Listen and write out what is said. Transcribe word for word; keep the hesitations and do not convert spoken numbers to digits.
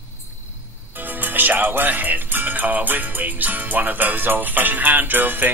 A shower head, a car with wings, one of those old-fashioned hand drill things.